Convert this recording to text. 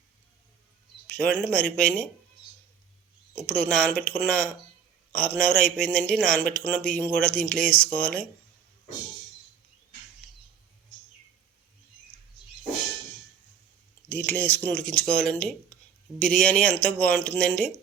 చూడండి మరిగిపోయినాయి. ఇప్పుడు నానబెట్టుకున్న half an hour అయిపోయిందండి. నానబెట్టుకున్న బియ్యం కూడా దీంట్లో వేసుకోవాలి. దీంట్లో వేసుకుని ఉడికించుకోవాలండి. బిర్యానీ ఎంతో బాగుంటుందండి.